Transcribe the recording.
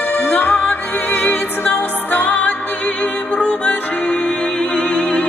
Навіть на останнім рубежі.